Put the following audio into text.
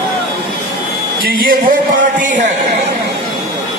कि ये वो पार्टी है।